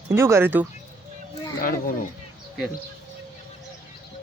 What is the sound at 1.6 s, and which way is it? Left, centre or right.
Speech, left.